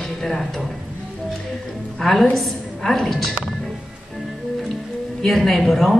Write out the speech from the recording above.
Literatov. Alojz Arlič, Jernej Borovnik.